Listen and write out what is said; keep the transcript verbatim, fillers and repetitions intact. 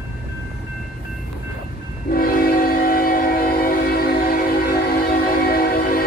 (no speech)